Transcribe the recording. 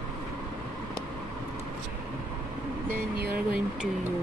Then you are going to